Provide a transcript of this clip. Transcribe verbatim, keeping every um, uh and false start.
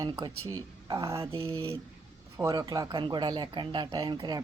వచ్చి అది ఫోర్ ఓ క్లాక్ అని కూడా లేకుండా టైంకి.